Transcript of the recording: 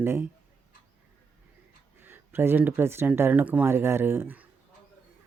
Present president Arunakumari గారు.